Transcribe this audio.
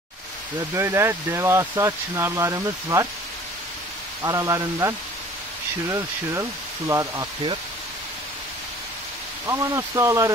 Ve böyle devasa çınarlarımız var. Aralarından şırıl şırıl sular akıyor. Amanos Dağları.